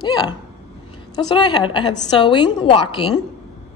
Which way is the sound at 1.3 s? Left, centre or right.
Centre.